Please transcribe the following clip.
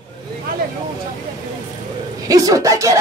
Aleluya. Y si usted quiere